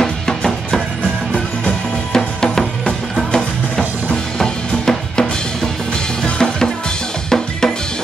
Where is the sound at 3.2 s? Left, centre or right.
Centre.